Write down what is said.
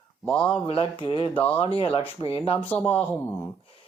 மா விளக்கு தானிய லட்சுமியின் அம்சமாகும்.